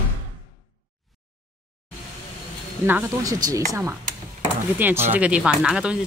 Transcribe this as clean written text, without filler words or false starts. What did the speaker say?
你拿个东西指一下嘛，这个电池这个地方，你拿个东西。